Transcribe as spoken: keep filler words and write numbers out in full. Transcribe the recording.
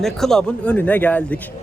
Club'ın önüne geldik.